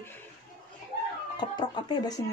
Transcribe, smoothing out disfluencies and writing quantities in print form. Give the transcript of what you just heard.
keprok, apa ya bahasa.